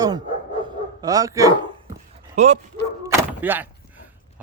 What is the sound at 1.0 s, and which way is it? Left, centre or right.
Speech, centre.